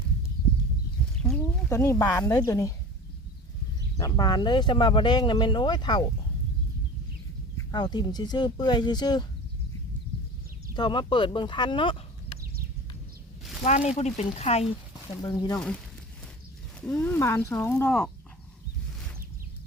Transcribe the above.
ตัวนี้บานเลยตัวนี้ นะบานเลยสมาบะแดงนะแม่นโอ้ยเถ่า เถ่าถิ่มซื่อๆเปื่อยซื่อๆต่อมาเปิดเบิ่งทันเนาะ ว่านี่ผู้ที่เป็นไข่แต่เบิ่งพี่น้อง บานสองดอก